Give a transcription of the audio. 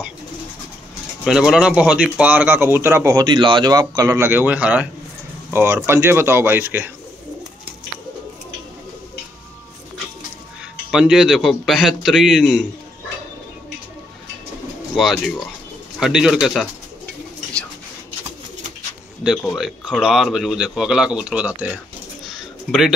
मैंने बोला ना बहुत ही पार का कबूतर है, बहुत ही लाजवाब कलर लगे हुए हैं हरा। और पंजे बताओ भाई इसके, पंजे देखो बेहतरीन, वाह जी वाह। हड्डी जोड़ कैसा देखो भाई, खड़ान वजूद देखो। अगला कबूतर बताते हैं। ब्रीडर।